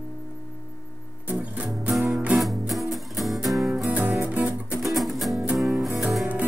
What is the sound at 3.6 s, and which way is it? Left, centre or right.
Music, centre.